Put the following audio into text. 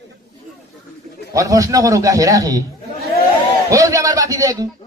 On প্রশ্ন করুকা, হেরা কে? ও যে আমার ভাতিজা এগু।